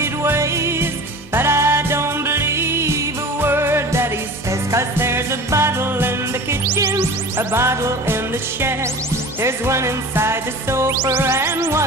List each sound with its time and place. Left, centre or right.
0.0 s music: right